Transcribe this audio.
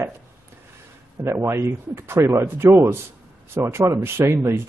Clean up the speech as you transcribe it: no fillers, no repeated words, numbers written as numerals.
And that way you preload the jaws. So I try to machine these